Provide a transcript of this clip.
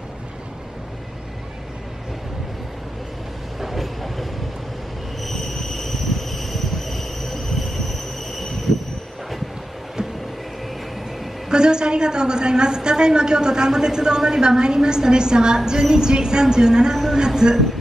ご乗車ありがとうございます。ただいま京都丹後鉄道乗り場参りました列車は12時37分発。